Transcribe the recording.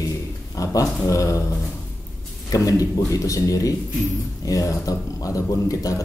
Apa Kemendikbud itu sendiri, ya, ataupun kita.